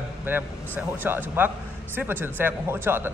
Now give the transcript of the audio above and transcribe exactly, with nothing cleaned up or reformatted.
Bên em cũng sẽ hỗ trợ cho bác. Ship và chuyển xe cũng hỗ trợ tận.